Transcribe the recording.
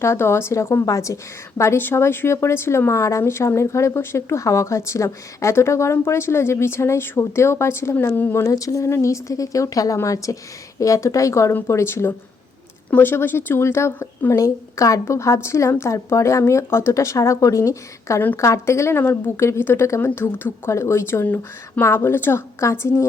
10 এরকম বাজে। বাড়ির সবাই শুয়ে পড়েছিল, মা আর আমি সামনের ঘরে বসে একটু হাওয়া খাচ্ছিলাম। এতটা গরম পড়েছিল যে বিছানায় শুতেও পারছিলাম না, মনে হচ্ছিলো যেন নিচ থেকে কেউ ঠেলা মারছে, এতটাই গরম পড়েছিল। বসে বসে চুলটা মানে কাটবো ভাবছিলাম, তারপরে আমি অতটা সাড়া করিনি, কারণ কাটতে গেলে না আমার বুকের ভিতরটা কেমন ধুকধুক করে, ওই জন্য। মা বলে চ কাঁচি নিয়ে।